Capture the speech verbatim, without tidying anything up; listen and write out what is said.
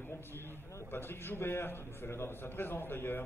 Conti, pour Patrick Joubert, qui nous fait l'honneur de sa présence d'ailleurs.